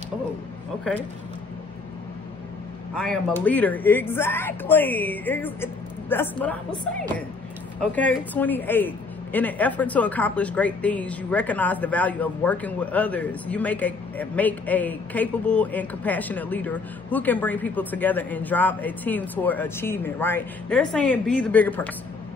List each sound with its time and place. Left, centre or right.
2.9 s speech: centre
7.8 s a woman's voice: centre